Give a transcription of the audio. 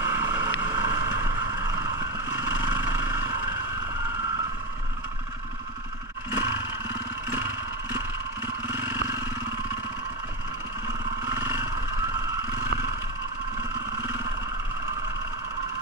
(no speech)